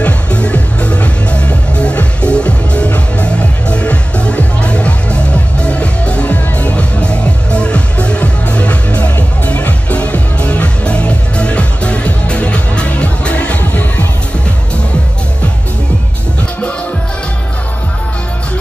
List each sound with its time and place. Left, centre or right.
0.0 s music: centre